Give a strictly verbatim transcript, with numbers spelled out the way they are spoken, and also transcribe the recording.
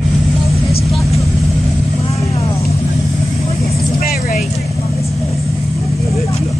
Wow. It's very.